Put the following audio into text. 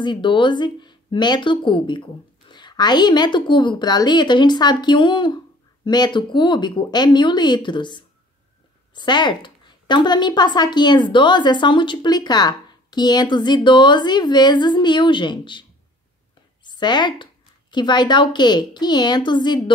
512 metro cúbico. Aí, metro cúbico para litro, a gente sabe que 1 metro cúbico é 1.000 litros, certo? Então, para mim passar 512, é só multiplicar 512 vezes 1.000, gente, certo? Que vai dar o quê? 512